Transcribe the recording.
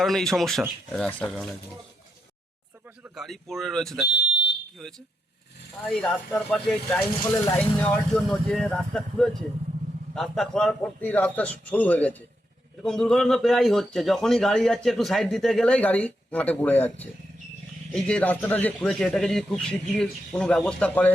কারণে এই সমস্যা? রাস্তার কারণে। রাস্তার পাশে তো গাড়ি পড়ে রয়েছে দেখা গেল, কি হয়েছে? এই রাস্তার পাশে এই টাইম কলে লাইন নেওয়ার জন্য যে রাস্তা খুঁড়েছে, রাস্তা খোলার পরতেই রাস্তা সরু হয়ে গেছে। এরকম দুর্ঘটনা প্রায়ই হচ্ছে। যখনই গাড়ি যাচ্ছে একটু সাইড দিতে গেলেই গাড়ি মাঠে পড়ে যাচ্ছে। এই যে রাস্তাটা যে খুঁড়েছে, এটাকে যদি খুব শিগগিরই কোনো ব্যবস্থা করে।